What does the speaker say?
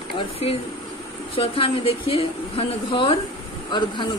और फिर चौथा में देखिए घनघोर और घन।